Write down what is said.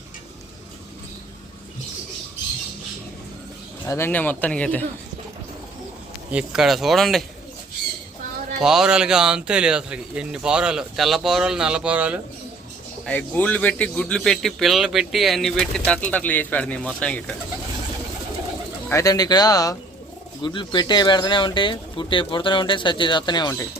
అదండి మొత్తానికి అయితే. ఇక్కడ చూడండి పావురాలుగా అంతే లేదు అసలు. ఎన్ని పావురాలు, తెల్ల పావురాలు, నల్ల పావురాలు, అవి గూళ్ళు పెట్టి గుడ్లు పెట్టి పిల్లలు పెట్టి అన్ని పెట్టి తట్టలు తట్టలు చేసి పెడుతుంది మొత్తానికి ఇక్కడ. అయితే అండి ఇక్కడ గుడ్లు పెట్టే పెడుతూనే ఉంటాయి, పుట్టే పుడుతూనే ఉంటాయి, సచ్చే చత్తనే ఉంటాయి.